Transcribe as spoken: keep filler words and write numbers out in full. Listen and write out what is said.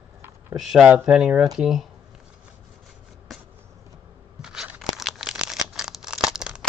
Rashaad Penny rookie.